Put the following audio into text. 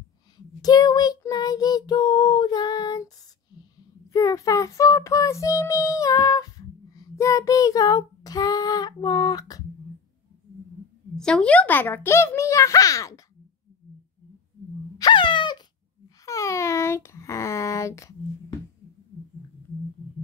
To eat my little lunch. You're fast for pushing me off the big old catwalk. So you better give me a hug. Hug, hug, hug.